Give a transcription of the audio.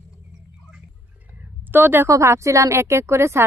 তো দেখো ভাবছিলাম এক এক করে।